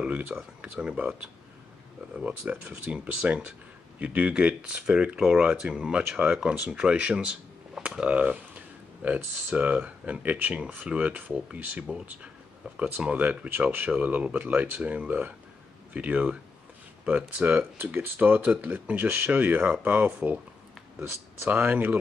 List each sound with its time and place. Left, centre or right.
0.0 s speech: right
2.1 s speech: centre
17.4 s speech: right
21.5 s speech: right